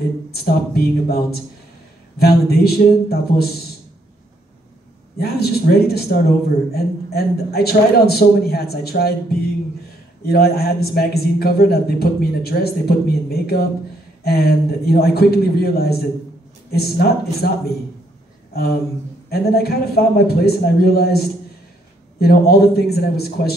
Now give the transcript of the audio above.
It stopped being about validation. Tapos, yeah, I was just ready to start over. And I tried on so many hats. I tried being, I had this magazine cover that they put me in a dress, they put me in makeup, and I quickly realized that it's not me. And then I kind of found my place, and I realized all the things that I was questioning.